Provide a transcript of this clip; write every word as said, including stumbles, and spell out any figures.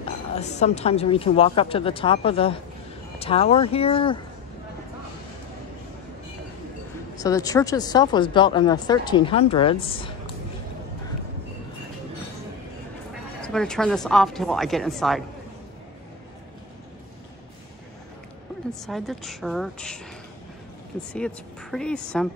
Uh, sometimes where you can walk up to the top of the tower here. So the church itself was built in the thirteen hundreds. So I'm gonna turn this off till I get inside. We're inside the church. You can see it's pretty simple.